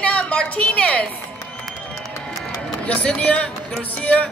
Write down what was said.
Martinez. Yesenia Garcia.